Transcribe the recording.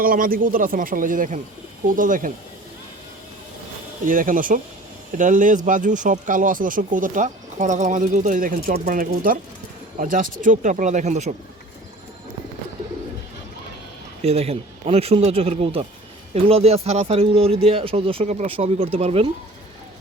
গলা মাদি কবুতর আছে মাশাআল্লাহ। এই যে দেখেন কবুতর দেখেন, এই যে দেখেন দর্শক, এটা লেজ বাজু সব কালো আছে দর্শক। কবুতরটা খরা গলা মাদি কবুতর। এই দেখেন চট বানানোর কবুতর। আর জাস্ট চোখটা আপনারা দেখেন দর্শক, এই দেখেন অনেক সুন্দর চোখের কবুতর। এগুলো দিয়ে সারাসারি উড়াউড়ি দিয়ে সব দর্শক আপনারা সবই করতে পারবেন।